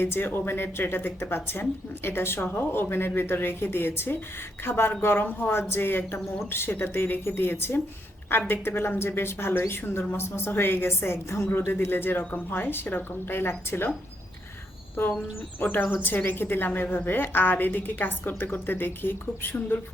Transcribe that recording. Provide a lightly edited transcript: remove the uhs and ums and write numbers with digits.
যে ওভেনের ট্রেটা দেখতে পাচ্ছেন, এটা সহ ওভেনের ভিতর রেখে দিয়েছি। খাবার গরম হওয়ার যে একটা মুড সেটাতেই রেখে দিয়েছি। আর দেখতে পেলাম যে বেশ ভালোই সুন্দর মসমসা হয়ে গেছে, একদম রোদে দিলে যেরকম হয় সেরকমটাই লাগছিল। তো ওটা হচ্ছে রেখে দিলাম এভাবে। আর এদিকে কাজ করতে করতে দেখি খুব সুন্দর।